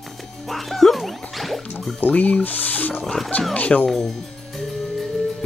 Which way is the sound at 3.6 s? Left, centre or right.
Left.